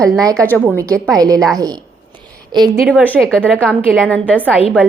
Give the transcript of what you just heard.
खलनायकाच्या भूमिकेत पाहिलेलं आहे. 1-1.5 वर्ष एकत्र काम केल्यानंतर साई.